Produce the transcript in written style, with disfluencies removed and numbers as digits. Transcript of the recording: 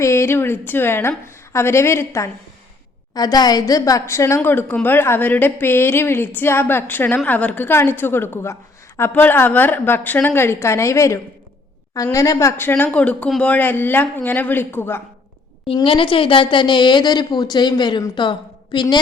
പേര് വിളിച്ചു വേണം അവരെ വരുത്താൻ. അതായത് ഭക്ഷണം കൊടുക്കുമ്പോൾ അവരുടെ പേര് വിളിച്ച് ആ ഭക്ഷണം അവർക്ക് കാണിച്ചു കൊടുക്കുക. അപ്പോൾ അവർ ഭക്ഷണം കഴിക്കാനായി വരും. അങ്ങനെ ഭക്ഷണം കൊടുക്കുമ്പോഴെല്ലാം ഇങ്ങനെ വിളിക്കുക. ഇങ്ങനെ ചെയ്താൽ തന്നെ ഏതൊരു പൂച്ചയും വരും കേട്ടോ. പിന്നെ.